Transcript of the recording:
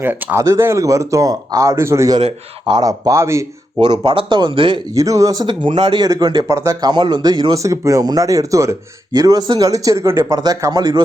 அதுதான் எங்களுக்கு வருத்தம் அப்படின்னு சொல்லியிருக்காரு. ஆடா பாவி, ஒரு படத்தை வந்து 20 வருஷத்துக்கு முன்னாடியே எடுக்க வேண்டிய படத்தை கமல் வந்து 20 வருஷத்துக்கு முன்னாடியே எடுத்துவார். 20 வருஷம் கழிச்சு எடுக்க வேண்டிய படத்தை கமல் 20